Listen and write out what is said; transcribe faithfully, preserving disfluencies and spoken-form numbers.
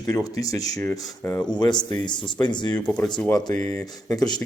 чотирьох тисяч е, увести із суспензією попрацювати. Ну, коротше,